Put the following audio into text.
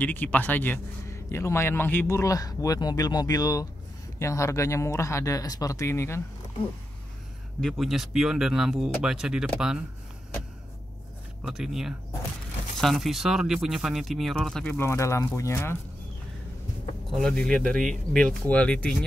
Jadi kipas aja. Ya lumayan menghibur lah buat mobil-mobil yang harganya murah ada seperti ini kan. Dia punya spion dan lampu baca di depan seperti ini ya. Sun visor, dia punya vanity mirror tapi belum ada lampunya. Kalau dilihat dari build quality-nya.